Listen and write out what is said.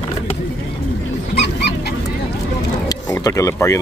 Ahorita que le paguen.